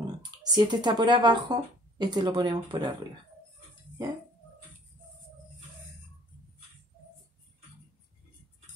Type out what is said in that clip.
Si este está por abajo, este lo ponemos por arriba, ¿ya?